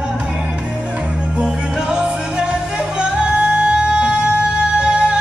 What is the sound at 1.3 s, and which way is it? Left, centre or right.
Music, centre.